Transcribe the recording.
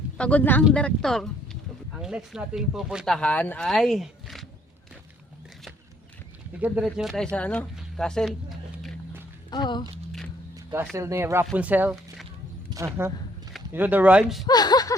Pagod na ang direktor. Ang next nating pupuntahan ay... Sige, diretso na tayo sa ano? Castle. Oo. Castle ni Rapunzel. You know the rhymes?